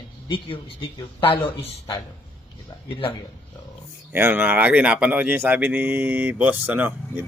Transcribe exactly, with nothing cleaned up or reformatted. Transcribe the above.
D Q is D Q. Talo is talo. Diba? Yun lang yun. So, Ayun mga kaagri, napanood niyo yung sabi ni boss, ano, ni